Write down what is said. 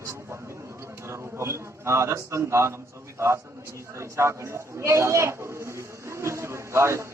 रूपं बिन्दुरुद्ररूपं नादसन्धानं सविता सन्धिः सैषा गणेश. गायत्री.